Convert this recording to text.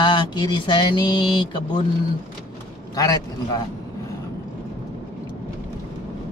Kiri saya ini kebun karet kan kawan.